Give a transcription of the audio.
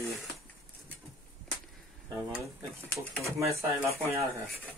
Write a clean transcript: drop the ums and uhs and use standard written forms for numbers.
Daqui a pouco eu começar a ir lá apanhar já.